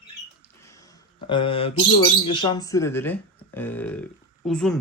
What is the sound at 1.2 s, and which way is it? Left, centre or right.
Speech, centre.